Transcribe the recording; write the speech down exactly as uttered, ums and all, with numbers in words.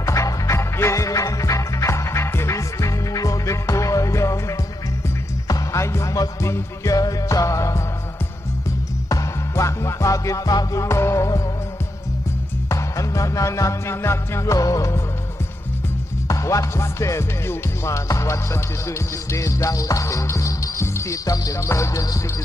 Yeah, there is two roads before you, and you must pick your choice. One foggy, foggy road, and one a natty, natty road. Watch your step, youth man. Watch what you do in these days out there. State of emergency.